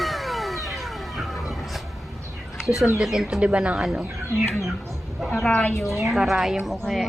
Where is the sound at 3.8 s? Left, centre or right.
Centre.